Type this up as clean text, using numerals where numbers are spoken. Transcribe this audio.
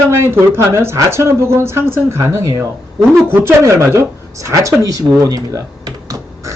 라인 돌파하면 4,000원 부근 상승 가능해요. 오늘 고점이 얼마죠? 4,025원입니다.